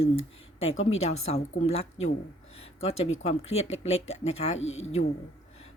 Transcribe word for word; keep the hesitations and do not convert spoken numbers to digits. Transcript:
แต่ก็มีดาวเสาร์กุมลักอยู่ ก็จะมีความเครียดเล็กๆนะคะอยู่